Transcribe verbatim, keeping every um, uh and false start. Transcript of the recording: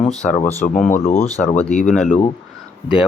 సర్వశుభములు, సర్వదీవెనలు. దేవ.